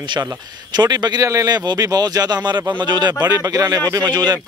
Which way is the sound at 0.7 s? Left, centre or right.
Right.